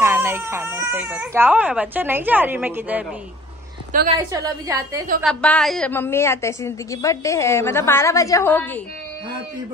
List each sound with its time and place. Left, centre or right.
0.0 s speech: centre
3.9 s a woman's voice: right
4.3 s speech: centre
5.2 s a woman's voice: centre